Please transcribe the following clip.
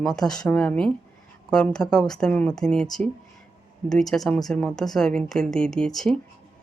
মথার সময় আমি গরম থাকা অবস্থায় আমি মথে নিয়েছি। 2 চা চামচের মতো সয়াবিন তেল দিয়ে দিয়েছি।